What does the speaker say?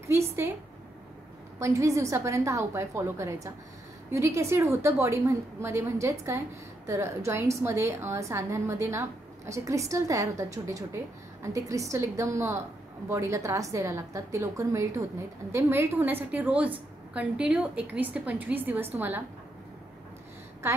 21 ते 25 दिवसापर्यंत हा उपाय फॉलो करायचा. युरिक ॲसिड होतं बॉडीमध्ये म्हणजेच काय, तर जॉईंट्समध्ये, सांध्यांमध्ये ना असे क्रिस्टल तयार होतात छोटे छोटे, आणि ते क्रिस्टल एकदम बॉडीला त्रास द्यायला लागतात, ते लवकर मेल्ट होत नाहीत. आणि ते मेल्ट होण्यासाठी रोज कंटिन्यू 21 ते 25 दिवस तुम्हाला काय